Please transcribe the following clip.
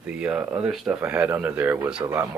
The other stuff I had under there was a lot more.